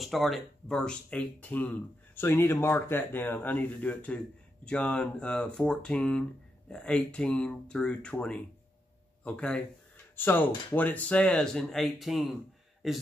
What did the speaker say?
Start at verse 18. So you need to mark that down. I need to do it too. John 14, 18 through 20. Okay? So what it says in 18 is